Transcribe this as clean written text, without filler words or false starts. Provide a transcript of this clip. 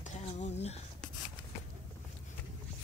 Town.